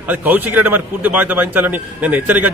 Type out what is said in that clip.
అది కౌశిక్ రెడ్డి మరి పూర్తి బాధ్యత వహించాలని నేను హెచ్చరిక.